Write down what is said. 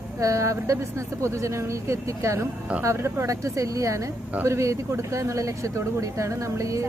അവരുടെ ബിസിനസ് പൊതുജനങ്ങളിലേക്ക് എത്തിക്കാനും അവരുടെ പ്രൊഡക്റ്റ് സെല് ചെയ്യാൻ ഒരു വേദി കൊടുക്കുക എന്നുള്ള ലക്ഷ്യത്തോട് കൂടിയിട്ടാണ് നമ്മൾ ഈ